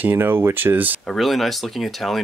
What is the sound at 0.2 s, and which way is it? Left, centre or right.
Speech, right.